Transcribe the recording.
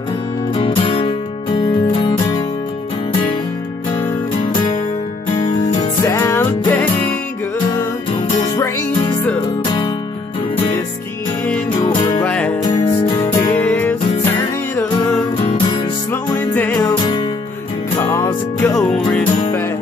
Talladega was raised up, the whiskey in your glass. Here's to turn it up and slow it down and cause it go real fast.